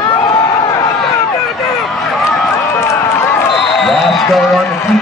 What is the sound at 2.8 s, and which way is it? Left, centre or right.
Run, left.